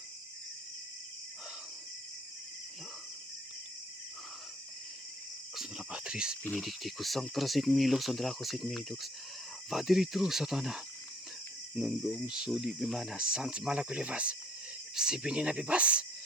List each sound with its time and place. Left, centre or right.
5.5 s cricket: centre
6.5 s speech: centre
11.8 s speech: centre